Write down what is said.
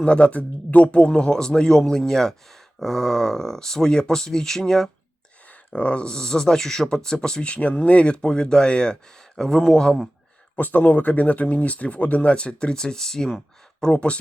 Надати до повного ознайомлення своє посвідчення. Зазначу, що це посвідчення не відповідає вимогам постанови Кабінету міністрів 1137 про посвідчення.